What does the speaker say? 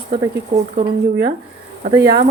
मस्तपैकी कोट करून घेऊया. आता या.